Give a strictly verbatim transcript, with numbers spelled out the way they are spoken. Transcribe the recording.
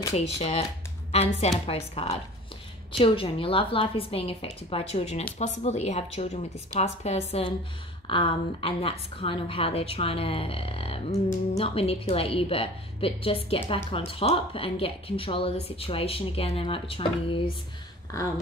T-shirt and sent a postcard. Children, your love life is being affected by children. It's possible that you have children with this past person, um, and that's kind of how they're trying to um, not manipulate you, but, but just get back on top and get control of the situation again. They might be trying to use um,